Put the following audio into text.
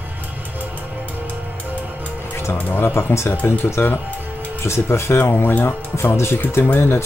Putain, alors là par contre c'est la panique totale. Je sais pas faire en moyen, enfin en difficulté moyenne.